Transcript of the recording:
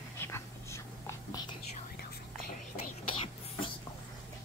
Aiden, show it over there. They can't see over there.